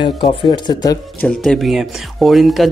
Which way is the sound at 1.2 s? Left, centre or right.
Centre.